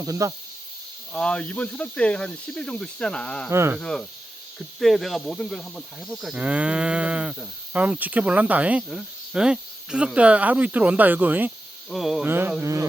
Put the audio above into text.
근다. 아, 이번 추석 때 한 10일 정도 쉬잖아. 응. 그래서 그때 내가 모든 걸 한번 다 해볼까 지금 생각이 있어. 한번 지켜볼란다. 잉? 응? 응? 추석 때 하루 이틀 온다 이거. 잉? 내가 그래서.